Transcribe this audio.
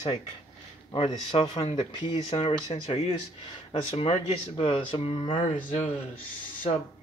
Like already softened the peas and everything. So I use a submerged.